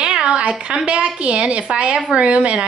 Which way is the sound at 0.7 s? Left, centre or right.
Right.